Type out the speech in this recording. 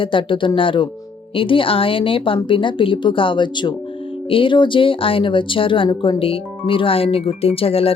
తట్టుతున్నారు. ఇది ఆయనే పంపిన పిలుపు కావచ్చు. ఈ రోజే ఆయన వచ్చారు అనుకోండి, మీరు ఆయన్ని గుర్తించగలరా?